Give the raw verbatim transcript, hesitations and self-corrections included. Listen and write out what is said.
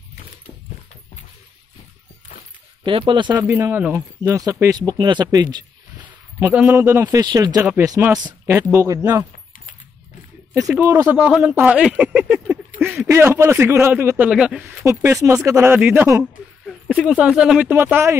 Kaya pala sabi ng ano, doon sa Facebook nila sa page, mag-ano lang daw ng face shield tsaka face mask kahit bukid na. Eh siguro sa baho ng tae. Kaya pala sigurado ko talaga mag face mask ka talaga dito. Kasi kung saan saan lang may tumatay.